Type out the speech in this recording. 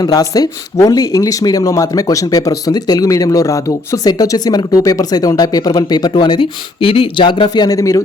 రాస్తే only English మీడియంలో మాత్రమే క్వశ్చన్ పేపర్ వస్తుంది, తెలుగు మీడియంలో రాదు. సో సెట్ వచ్చేసి మనకు 2 పేపర్స్ అయితే ఉంటాయి, పేపర్ 1, పేపర్ 2 అనేది. ఇది జాగ్రఫీ అనేది మీరు